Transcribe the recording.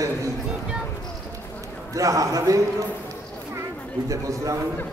Vítá. Drahá hraběnko, buďte pozdraveni.